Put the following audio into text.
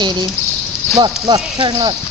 Katie. Look, look, turn, look.